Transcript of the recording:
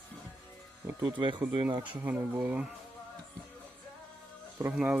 Тут виходу інакшого не було. Прогнали.